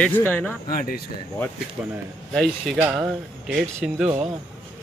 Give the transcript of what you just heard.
Dates ಕಾಯಿನಾ? हाँ, dates का है। बहुत थिक बना है। ಗೈಸ್, ಈಗ ಡೇಟ್ಸಿಂದು.